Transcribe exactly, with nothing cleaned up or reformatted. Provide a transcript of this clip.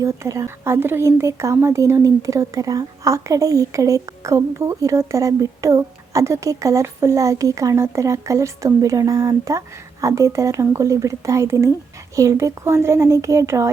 ಥರ, ಅದ್ರ ಹಿಂದೆ ಕಾಮಧೇನು ನಿಂತಿರೋ ಥರ, ಆ ಕಡೆ ಈ ಕಡೆ ಕಬ್ಬು ಇರೋ ಥರ ಬಿಟ್ಟು ಅದಕ್ಕೆ ಕಲರ್ಫುಲ್ ಆಗಿ ಕಾಣೋ ಥರ ಕಲರ್ಸ್ ತುಂಬಿಡೋಣ ಅಂತ ಅದೇ ಥರ ರಂಗೋಲಿ ಬಿಡ್ತಾ ಇದ್ದೀನಿ. ಹೇಳಬೇಕು ಅಂದರೆ ನನಗೆ ಡ್ರಾಯಿಂಗ್.